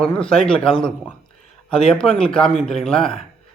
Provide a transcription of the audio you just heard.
வந்து சைக்கிளை கலந்துப்போம். அது எப்போ எங்களுக்கு காமிக்கும் தெரியுங்களா?